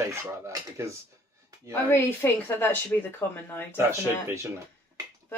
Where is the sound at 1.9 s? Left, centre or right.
Left.